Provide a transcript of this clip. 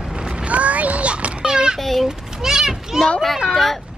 Oh yeah. Everything No, packed up.